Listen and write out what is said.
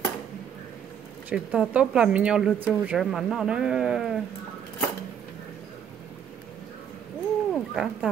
Tsis tog tuab plag me nyuam lug txug zawv mam noj na. Qaab tag.